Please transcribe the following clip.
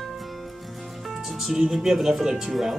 So do you think we have enough for like 2 rounds?